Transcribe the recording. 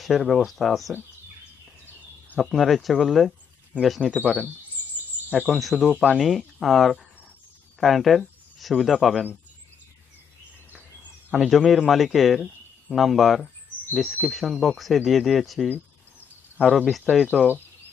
গ্যাসের ব্যবস্থা আছে, আপনারা ইচ্ছে করলে গ্যাস নিতে পারেন। এখন শুধু পানি আর কারেন্টের সুবিধা পাবেন। আমি জমির মালিকের নাম্বার ডিসক্রিপশন বক্সে দিয়ে দিয়েছি, আরও বিস্তারিত।